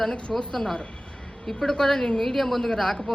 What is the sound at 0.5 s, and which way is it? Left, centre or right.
A woman's voice, centre.